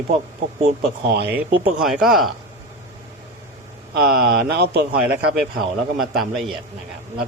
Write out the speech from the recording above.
พวกปูนเปลือกหอย ปูนเปลือกหอยก็ นำเอาเปลือกหอยแล้วครับไปเผาแล้วก็มาตำละเอียดนะครับแล้ว